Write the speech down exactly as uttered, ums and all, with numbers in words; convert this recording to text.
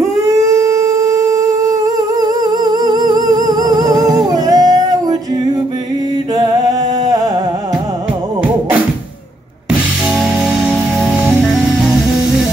Ooh, where would you be now?